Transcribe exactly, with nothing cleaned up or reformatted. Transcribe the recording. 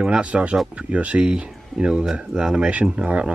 When that starts up, you'll see, you know, the, the animation or